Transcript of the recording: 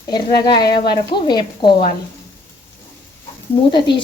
ఎర్రగా అయ్యే వరకు వేపుకోవాలి. మూత తీసి.